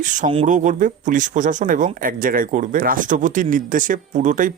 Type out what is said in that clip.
সংগ্রহ করবে পুলিশ প্রশাসন এবং এক জায়গায় করবে। রাষ্ট্রপতির নির্দেশে পুরোটাই।